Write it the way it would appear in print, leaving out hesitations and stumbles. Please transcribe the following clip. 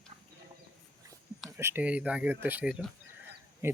Stage ಇದಾಗಿರುತ್ತೆ stage. ಈ.